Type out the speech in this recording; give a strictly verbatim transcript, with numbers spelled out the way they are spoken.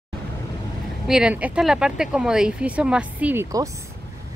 Miren, esta es la parte como de edificios más cívicos.